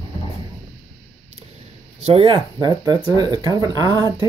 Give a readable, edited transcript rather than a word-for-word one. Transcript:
So yeah, that's a kind of an odd